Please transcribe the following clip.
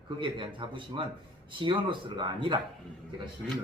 거기에 대한 자부심은 시의원으로서가 아니라 제가 시민으로.